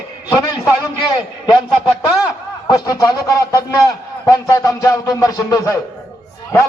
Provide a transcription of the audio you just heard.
सुनील साळुंके यांचा पट्टा. कुस्ती चालू करा. तज्ञ पंचायत आमच्या औदुंबर शिंदे साहेब. या.